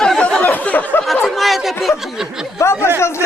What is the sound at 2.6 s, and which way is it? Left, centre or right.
Speech, left.